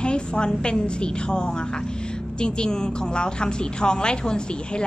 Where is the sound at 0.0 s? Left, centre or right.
Left.